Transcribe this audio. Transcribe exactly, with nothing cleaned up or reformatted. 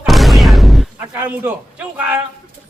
કાળો યાર, આ કાર મૂઠો કેવું ખાય?